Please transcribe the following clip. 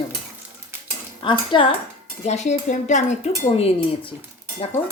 আঁচটা, গ্যাসের ফ্লেমটা আমি একটু কমিয়ে নিয়েছি। দেখো।